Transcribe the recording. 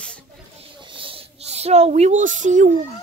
So we will see you.